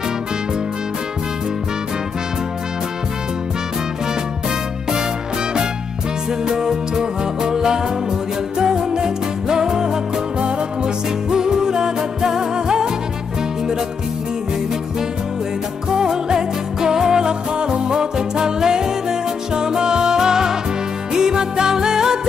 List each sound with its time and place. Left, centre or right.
6.4 s music: centre
16.0 s music: right